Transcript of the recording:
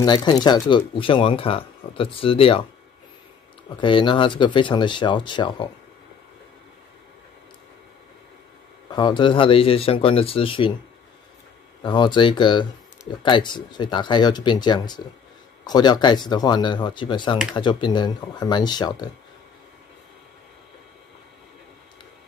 来看一下这个无线网卡的资料。OK，那它这个非常的小巧吼。好，这是它的一些相关的资讯。然后这一个有盖子，所以打开以后就变这样子。抠掉盖子的话呢，基本上它就变成还蛮小的。